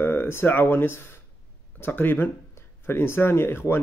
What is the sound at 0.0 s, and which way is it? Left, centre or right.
A man's voice, left.